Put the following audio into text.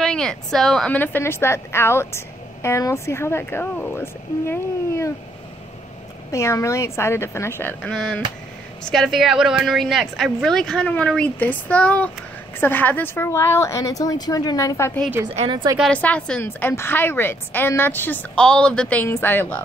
Enjoying it. So I'm gonna finish that out and we'll see how that goes. Yay! But yeah, I'm really excited to finish it. And then just gotta figure out what I want to read next. I really kind of want to read this though, because I've had this for a while and it's only 295 pages and it's like got assassins and pirates and that's just all of the things I love.